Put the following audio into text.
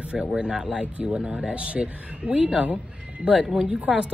We're not like you and all that shit. We know. But when you cross the